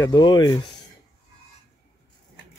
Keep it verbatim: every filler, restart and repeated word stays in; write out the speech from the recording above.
Dois.